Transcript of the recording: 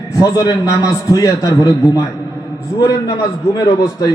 ফজরের নামাজ থইয়া তারপরে ঘুমায়, জোহরের নামাজ ঘুমের অবস্থায়।